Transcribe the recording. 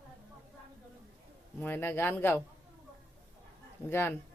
ময়না গান গাও, গান।